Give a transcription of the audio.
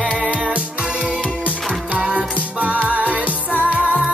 I'm touched by